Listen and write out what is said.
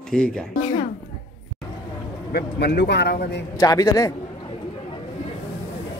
ठीक है। मन्नू कहाँ आ रहा होगा? चाबी तो ले।